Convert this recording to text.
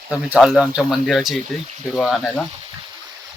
तर मी चाललो आमच्या मंदिराच्या इथे दुर्वा आणायला.